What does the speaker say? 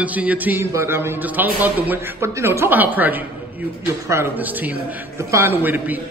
In your team, but I mean, just talk about the win. But you know, talk about how proud you're proud of this team to find a way to beat.